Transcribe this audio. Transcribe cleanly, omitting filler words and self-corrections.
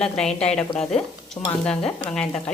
Grind ஆகிடக்கூடாது, சும்மா அங்கங்கே வெங்காயம் தக்காளி.